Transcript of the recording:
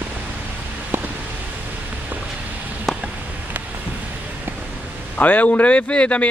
A ver, algún revés, Fede, también.